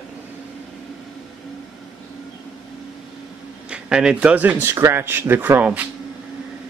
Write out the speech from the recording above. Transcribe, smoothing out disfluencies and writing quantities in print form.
And it doesn't scratch the chrome.